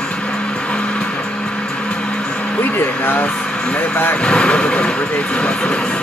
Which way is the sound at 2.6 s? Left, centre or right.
Left.